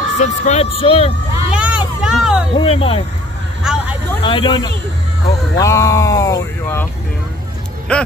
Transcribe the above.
Subscribe, sure. Yes, no. Who am I? I don't know. Oh, wow. Wow. Yeah.